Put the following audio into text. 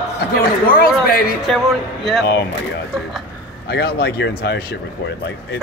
Going to Worlds, baby. Can't wait. Yeah. Oh my god, dude. I got like your entire shit recorded. Like.